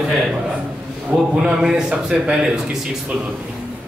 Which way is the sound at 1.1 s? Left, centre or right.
Right.